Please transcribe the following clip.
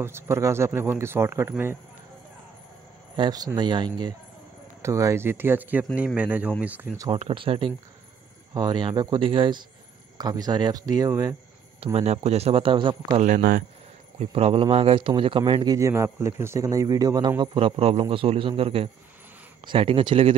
इस प्रकार से अपने फ़ोन की शॉर्टकट में ऐप्स नहीं आएंगे। तो गाइस ये थी आज की अपनी manage home screen shortcut setting. और यहाँ पे आपको देखिए गाइस काफ़ी सारे ऐप्स दिए हुए हैं, तो मैंने आपको जैसा बताया वैसा आपको कर लेना है। कोई प्रॉब्लम आ गाइस तो मुझे कमेंट कीजिए, मैं आपके लिए फिर से एक नई वीडियो बनाऊंगा पूरा प्रॉब्लम का सोल्यूशन करके। सेटिंग अच्छी लगी।